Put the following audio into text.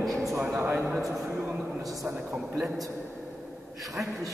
Menschen zu einer Einheit zu führen, und es ist eine komplett schreckliche.